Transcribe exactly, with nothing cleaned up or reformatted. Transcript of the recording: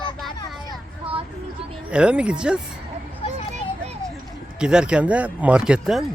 Eve mi gideceğiz? Giderken de marketten.